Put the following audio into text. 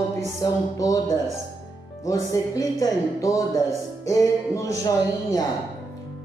Opção todas. Você clica em todas e no joinha.